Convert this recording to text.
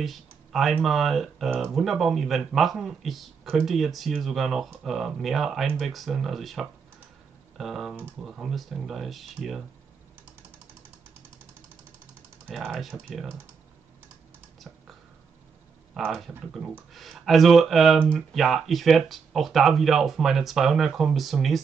Einmal Wunderbaum-Event machen. Ich könnte jetzt hier sogar noch mehr einwechseln. Also ich habe, wo haben wir es denn gleich hier? Ja, ich habe hier, zack. Ah, ich habe genug. Also, ja, ich werde auch da wieder auf meine 200 kommen bis zum nächsten.